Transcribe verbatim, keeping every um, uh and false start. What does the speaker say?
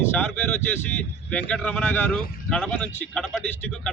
Sir పేరు వచ్చేసి వెంకటరమణ గారు, కడప నుంచి, కడప డిస్టిక్.